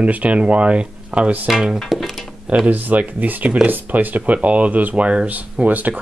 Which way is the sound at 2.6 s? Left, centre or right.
Right.